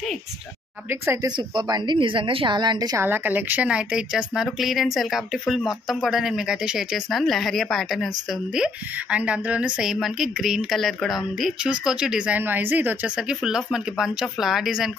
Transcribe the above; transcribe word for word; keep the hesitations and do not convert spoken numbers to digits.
Extra. Fabrics అయితే super అండి. నిజంగా చాలా అంటే చాలా కలెక్షన్ అయితే ఇచ్చేస్తున్నారు. క్లియరెన్స్ సేల్ కాబట్టి ఫుల్ మొత్తం కూడా నేను మీకు అయితే షేర్ చేస్తున్నాను. లహరియా ప్యాటర్న్ వస్తుంది అండ్ అందులోనే సేమ్ మనకి గ్రీన్ కలర్ కూడా ఉంది. చూసుకోవచ్చు డిజైన్ వైజ్. ఇది వచ్చేసరికి ఫుల్ ఆఫ్ మనకి bunch of flower design.